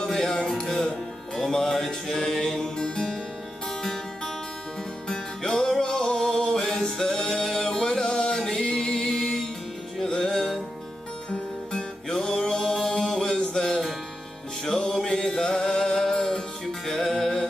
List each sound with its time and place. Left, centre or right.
0.0 s music: centre
2.0 s mantra: centre
2.8 s music: left
3.8 s music: centre
12.1 s mantra: centre
13.5 s music: centre